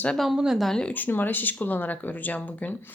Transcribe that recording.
Ben bu nedenle 3 numara şiş kullanarak öreceğim bugün.